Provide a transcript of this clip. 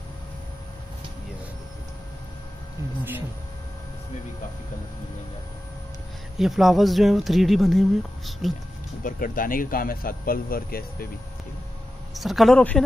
ये वाला देखिए, इसमें भी काफ़ी कलर मिल जाएंगे आपको। ये फ्लावर्स जो है वो 3D बने हुए हैं, खूबसूरत। ऊपर कटदाने का काम है, साथ पर्ल वर्क है इस पे भी। Sir colour option?